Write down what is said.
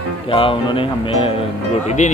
क्या उन्होंने हमें रोटी देनी?